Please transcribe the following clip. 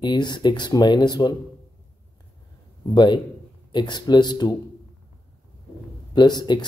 Is x minus 1 by x plus 2 plus x.